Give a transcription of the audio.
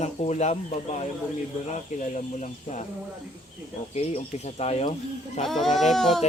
Ng kulam, babae bumibira, kilala mo lang siya. Okay, umpisa tayo. Sa Torre Repot.